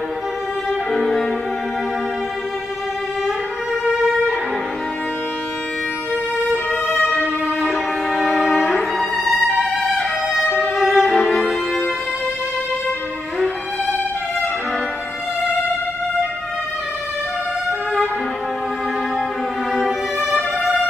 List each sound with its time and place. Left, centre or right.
0.9 s music: centre
6.7 s violin: left
7.6 s music: centre
8.5 s violin: centre
9.5 s music: centre